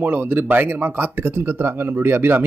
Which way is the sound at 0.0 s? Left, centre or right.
Right.